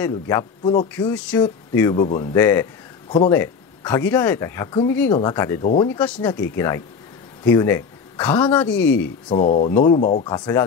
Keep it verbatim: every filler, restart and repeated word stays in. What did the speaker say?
れるギャップの吸収っていう部分で、このね、限られたひゃくミリの中でどうにかしなきゃいけないっていうね、かなりそのノルマを課せられ